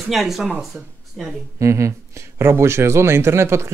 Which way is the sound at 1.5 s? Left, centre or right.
Right.